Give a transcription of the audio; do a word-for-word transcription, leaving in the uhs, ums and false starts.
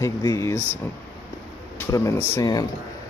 Take these and put them in the sand.